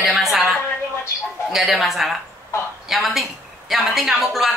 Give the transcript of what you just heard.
Ada masalah. Tangannya majikan nggak? Nggak ada masalah. Oh. Yang penting kamu keluar.